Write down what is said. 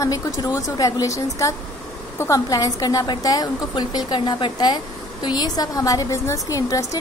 हमें कुछ रूल्स और रेगुलेशंस को कंप्लायंस करना पड़ता है, उनको फुलफिल करना पड़ता है। तो ये सब हमारे बिजनेस के इंटरेस्टेड।